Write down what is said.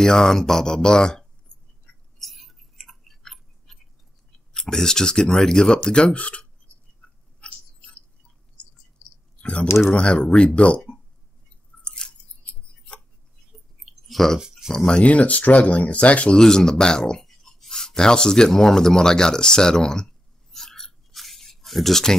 On, blah, blah, blah. But it's just getting ready to give up the ghost. I believe we're going to have it rebuilt. So my unit's struggling. It's actually losing the battle. The house is getting warmer than what I got it set on. It just can't.